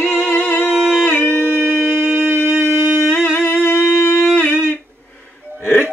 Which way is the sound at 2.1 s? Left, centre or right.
Right.